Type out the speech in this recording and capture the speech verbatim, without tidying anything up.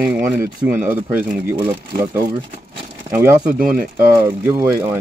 One of the two, and the other person will get what left, left over. And we also doing a uh, giveaway on.